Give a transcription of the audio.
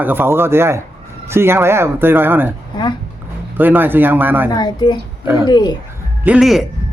กับเฝ้าเขาจะได้ซื้อหยังไรอะตัวน้อยเขาเนี่ย ฮะ ตัวน้อยซื้อหยังมาหน่อยเนี่ย หน่อยติ เออ ลิลลี่ ลิลลี่